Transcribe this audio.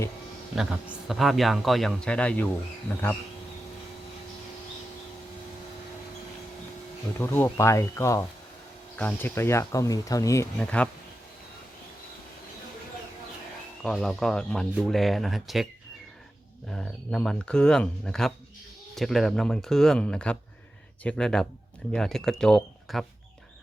นะครับ สภาพยางก็ยังใช้ได้อยู่นะครับ โดยทั่วๆไปก็ การเช็คระยะก็มีเท่านี้นะครับ ก็เราก็หมั่นดูแลนะฮะเช็ค น้ำมันเครื่องนะครับ เช็คระดับน้ำมันเครื่องนะครับ เช็คระดับน้ำยาเช็คกระจกครับ